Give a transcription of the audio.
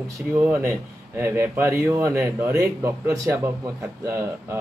શ્રીઓ અને વેપારીઓ અને દરેક ડૉક્ટર્સે આ બાબતમાં.